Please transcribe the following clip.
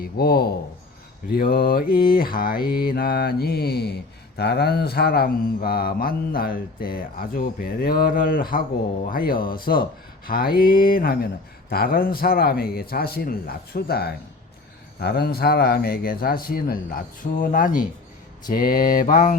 려이하이나니 다른 사람과 만날 때 아주 배려를 하고 하여서 하인하면 다른 사람에게 자신을 낮추다. 다른 사람에게 자신을 낮추나니 제방.